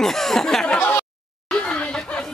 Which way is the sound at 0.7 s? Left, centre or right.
Left.